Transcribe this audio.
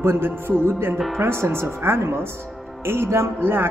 Abundant food and the presence of animals, Edam lacked.